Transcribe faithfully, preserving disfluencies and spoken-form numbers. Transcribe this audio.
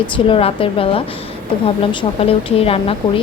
ছিল রাতের বেলা, তো ভাবলাম সকালে উঠেই রান্না করি।